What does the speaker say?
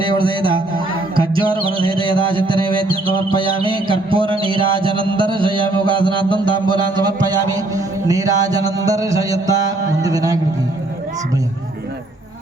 సహిత ఖర్జూర ఫలసహిత యథాశక్తి నైవేద్యం సమర్పయామి. కర్పూర నీరాజనం దర్శయామి. ఉపాసనార్థం తాంబూలాన్ని సమర్పయామి. నీరాజనం దర్శయత్త. ముందు వినాయకుడికి సుబ్బయ్య.